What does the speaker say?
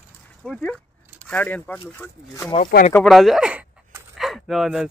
શું થયું? સાડી અને પાટલું પટી ગયું. મારા પપ્પાના કપડા છે.